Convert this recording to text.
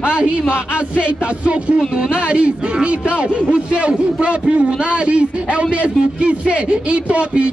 A rima aceita soco no nariz. Então o seu próprio nariz é o mesmo que ser em top.